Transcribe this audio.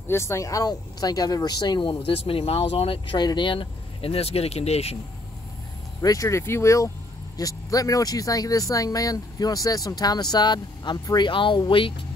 This thing, I don't think I've ever seen one with this many miles on it, traded in, in this good a condition. Richard, if you will, just let me know what you think of this thing, man. If you want to set some time aside, I'm free all week.